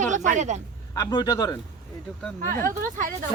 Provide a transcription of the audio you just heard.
ছেড়ে দেন। আপনি ওইটা ধরেন। ওগুলো ছাইড়ে দাও।